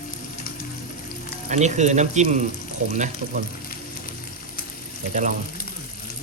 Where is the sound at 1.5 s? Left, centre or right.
Centre.